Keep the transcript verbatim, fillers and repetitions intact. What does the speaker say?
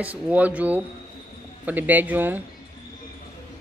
Wardrobe for the bedroom.